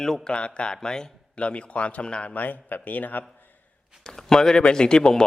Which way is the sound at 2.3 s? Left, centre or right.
Left.